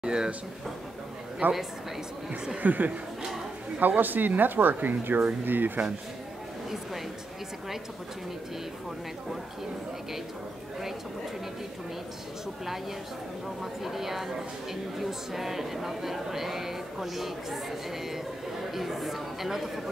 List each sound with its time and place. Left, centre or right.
0.0 s speech: centre
1.4 s a woman's voice: right
2.5 s speech: right
13.6 s a woman's voice: centre